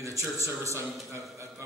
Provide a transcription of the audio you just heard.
The church service, I